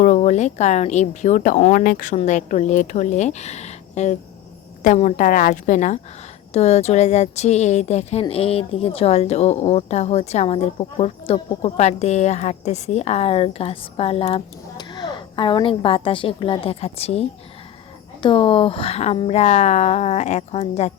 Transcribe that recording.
বলে, কারণ এই ভিউটা অনেক সুন্দর। একটু লেট হলে তেমনটা আর আসবে না। তো চলে যাচ্ছি। এই দেখেন এইদিকে জল, ওটা হচ্ছে আমাদের পুকুর। তো পুকুর পাড় দিয়ে হাঁটতেছি, আর গাছপালা আর অনেক বাতাস এগুলা দেখাচ্ছি। তো আমরা এখন যাচ্ছি।